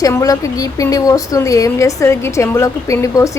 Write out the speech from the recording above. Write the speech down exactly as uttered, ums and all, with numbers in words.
చెంబులోకి గీ పిండి పోస్తుంది. ఏం చేస్తుంది గీ చెంబులోకి పిండి పోసి?